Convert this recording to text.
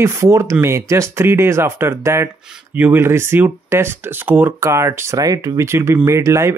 4th May, just 3 days after that, you will receive test score cards, right, which will be made live.